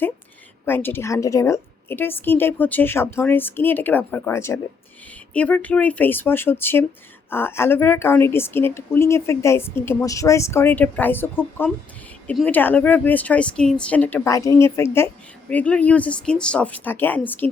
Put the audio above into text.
Quantity 100 ml। এটার skin type হচ্ছে সব ধরনের স্কিনে এটাকে ব্যবহার করা যাবে। এভারক্লোর এই ফেস ওয়াশ হচ্ছে অ্যালোভেরার কারণে এটি স্কিনে একটা কুলিং এফেক্ট দেয়, স্কিনকে ময়শ্চারাইজ করে। এটার প্রাইসও খুব কম এবং এটা aloe vera based হয়, স্কিন ইনস্ট্যান্ট একটা ব্রাইটেনিং এফেক্ট দেয়। Regular use skin soft থাকে অ্যান্ড স্কিন।